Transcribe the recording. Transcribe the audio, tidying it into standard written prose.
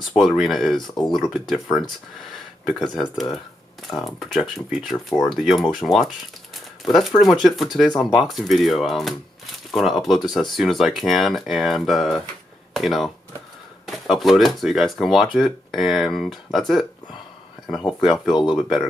Spoilerina is a little bit different because it has the projection feature for the YoMotion watch. But that's pretty much it for today's unboxing video. I'm gonna upload this as soon as I can and, you know, upload it so you guys can watch it, and that's it. And hopefully I'll feel a little bit better.